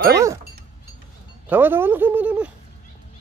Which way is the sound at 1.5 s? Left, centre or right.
Centre.